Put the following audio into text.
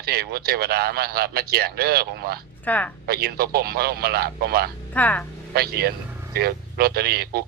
เทพเทวดามาสัตว์มาแจ้งเด้อผมว่า ค่ะ พระอินทร์พระพรหมพระพรหมราชผมว่า ค่ะ พระเขียนถือลอตเตอรี่ผู้